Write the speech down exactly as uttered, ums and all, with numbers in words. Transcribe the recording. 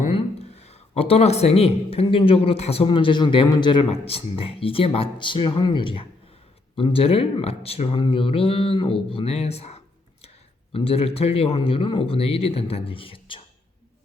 어떤 학생이 평균적으로 다섯 문제 중 네 문제를 맞힌대. 이게 맞힐 확률이야. 문제를 맞힐 확률은 오분의 사. 문제를 틀릴 확률은 오분의 일이 된다는 얘기겠죠.